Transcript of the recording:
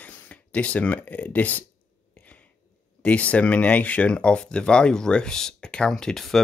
Dissemination of the virus accounted for